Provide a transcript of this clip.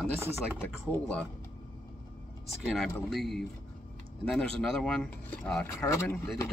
This is like the cola skin, I believe. And then there's another one, carbon. They did.